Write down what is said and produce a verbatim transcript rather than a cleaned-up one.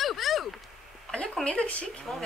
Olha a comida que chique, vamos ver.